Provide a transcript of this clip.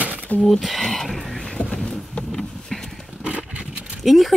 Вот. И не